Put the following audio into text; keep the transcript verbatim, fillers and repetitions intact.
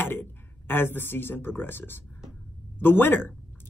Added as the season progresses. The winner.